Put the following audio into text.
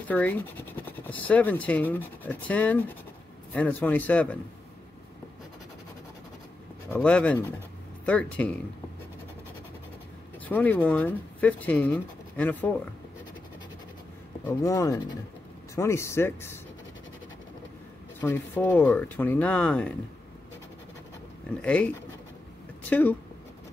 3, a 17, a 10, and a 27. 11, 13, 21, 15, and a 4. A 1, 26, 24, 29, an 8, a 2,